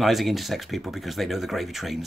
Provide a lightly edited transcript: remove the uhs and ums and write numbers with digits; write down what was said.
Intersex people because they know the gravy train's